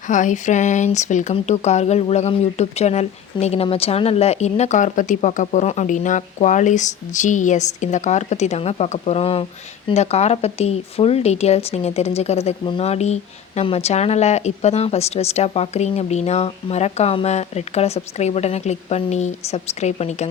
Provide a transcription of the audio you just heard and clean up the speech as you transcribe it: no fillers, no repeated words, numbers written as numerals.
Hi friends, welcome to கார்கள் உலகம் YouTube channel. இன்றைக்கி நம்ம சேனலில் என்ன கார் பற்றி பார்க்க போகிறோம் அப்படின்னா, குவாலிஸ் ஜிஎஸ் இந்த கார் பற்றி தாங்க பார்க்க போகிறோம். இந்த காரை பற்றி ஃபுல் டீட்டெயில்ஸ் நீங்கள் தெரிஞ்சுக்கிறதுக்கு முன்னாடி நம்ம சேனலை இப்போ தான் ஃபஸ்ட்டாக பார்க்குறீங்க அப்படின்னா மறக்காமல் red colour subscribe பட்டனை கிளிக் பண்ணி சப்ஸ்கிரைப் பண்ணிக்கோங்க.